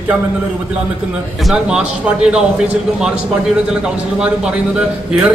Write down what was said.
എന്നുള്ള രൂപത്തിലാണ് നിൽക്കുന്നത്. എന്നാൽ മാർക്സിസ്റ്റ് പാർട്ടിയുടെ ഓഫീസിൽ നിന്നും മാർക്സിസ്റ്റ് പാർട്ടിയുടെ ചില കൗൺസിലർമാരും പറയുന്നത്.